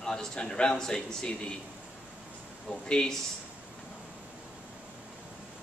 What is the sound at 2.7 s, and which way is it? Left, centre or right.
Speech, centre.